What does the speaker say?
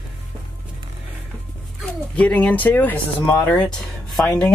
Getting into, this is moderate finding.